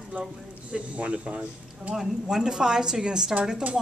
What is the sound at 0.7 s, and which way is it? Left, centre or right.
Speech, right.